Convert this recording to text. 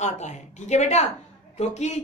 आता है। ठीक है बेटा, क्योंकि।